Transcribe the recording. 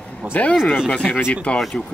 De örülök azért, hogy itt tartjuk.